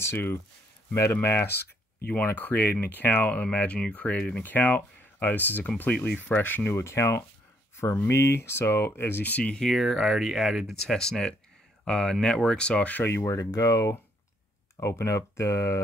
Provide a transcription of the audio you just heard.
To MetaMask, you want to create an account. Imagine you created an account. This is a completely fresh new account for me. So as you see here, I already added the testnet network, so I'll show you where to go. Open up the